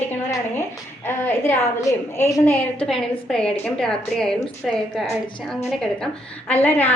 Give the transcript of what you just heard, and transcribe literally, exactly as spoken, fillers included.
അടിക്കണവരാണെങ്കിൽ ഇത് രാവിലെയും ഏത് നേരത്ത് വേണമെങ്കിലും സ്പ്രേ അടിക്കാം. രാത്രി ആയാലും സ്പ്രേ ഒക്കെ അടിച്ച് അങ്ങനെ കിടക്കാം. അല്ല.